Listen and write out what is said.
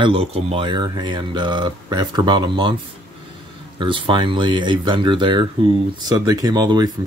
Local Meijer, and after about a month, there was finally a vendor there who said they came all the way from